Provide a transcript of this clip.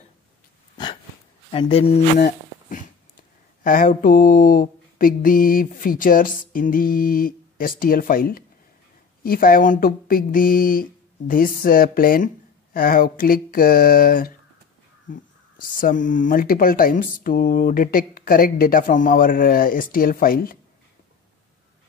And then I have to pick the features in the STL file. If I want to pick this plane, I have clicked some multiple times to detect correct data from our STL file.